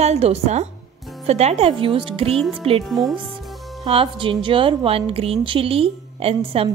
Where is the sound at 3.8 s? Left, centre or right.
Right.